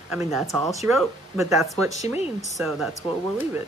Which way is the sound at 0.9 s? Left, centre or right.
Centre.